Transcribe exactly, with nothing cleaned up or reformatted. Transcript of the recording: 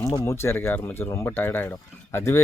ரொம்ப மூச்சு இறைக்க ஆரம்பிச்சிடும், ரொம்ப டயர்டாகிடும். அதுவே.